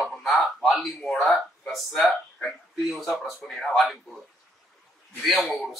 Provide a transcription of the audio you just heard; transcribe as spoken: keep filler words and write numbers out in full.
அப்படின்னா வால்யூமோட ப்ளஸ்ஸை கண்டினியூஸாக ப்ரெஸ் பண்ணீங்கன்னா வால்யூம் கூடும். இதே உங்களுக்கு ஒரு